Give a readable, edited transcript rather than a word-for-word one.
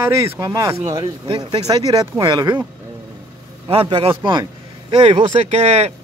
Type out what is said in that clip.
Nariz com a máscara. Tem que sair direto com ela, viu? Anda pegar os pães. Ei, você quer.